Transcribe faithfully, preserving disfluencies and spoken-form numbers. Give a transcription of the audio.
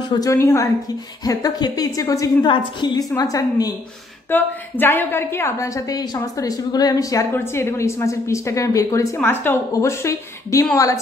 শোচনীয় আর কি, এত খেতে ইচ্ছে করছে কিন্তু আজকে ইলিশ মাছ আর নেই। তো যাই হোক আর কি, আপনার সাথে এই সমস্ত রেসিপিগুলো আমি শেয়ার করছি। এই দেখুন ইলিশ মাছের পিসটাকে আমি বের করেছি, মাছটা অবশ্যই ডিমওয়ালা।